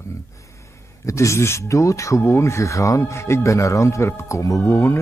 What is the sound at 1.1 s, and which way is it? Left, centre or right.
Speech, left.